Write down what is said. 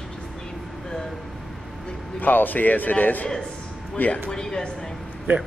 Should just leave Policy as it is. Yeah. What do you guys think? Yeah.